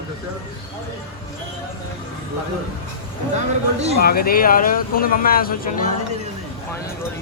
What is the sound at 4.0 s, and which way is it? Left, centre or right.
Speech, left.